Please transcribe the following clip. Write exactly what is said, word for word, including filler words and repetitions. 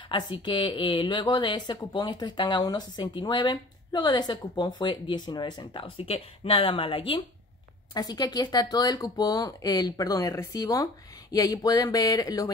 Así que eh, luego de ese cupón estos están a uno sesenta y nueve. Luego de ese cupón fue diecinueve centavos. Así que nada mal allí. Así que aquí está todo el cupón, el, perdón, el recibo. Y allí pueden ver los